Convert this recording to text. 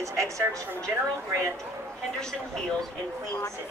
Excerpts from General Grant, Henderson Field, and Queen City.